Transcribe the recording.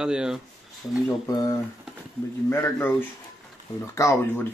Radio. Niet op een beetje merkloos. We hebben nog kabeltje voor de.